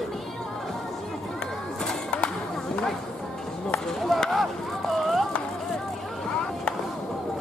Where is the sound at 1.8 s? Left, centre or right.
Centre.